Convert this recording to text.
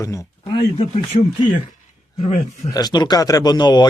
Ай, да при чому ти як рветься? Та шнурка треба нового.